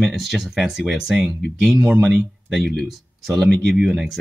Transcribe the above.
It's just a fancy way of saying you gain more money than you lose. So let me give you an example.